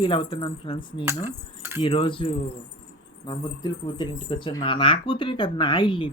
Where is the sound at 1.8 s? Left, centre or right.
Left.